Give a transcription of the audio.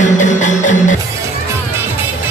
(no speech)